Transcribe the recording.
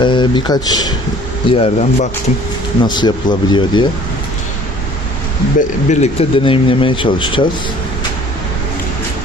Birkaç yerden baktım nasıl yapılabiliyor diye. Birlikte deneyimlemeye çalışacağız.